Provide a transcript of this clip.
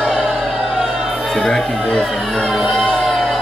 Se ve aquí en Fernández.